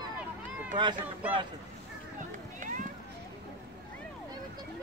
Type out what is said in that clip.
Good pressure, good pressure.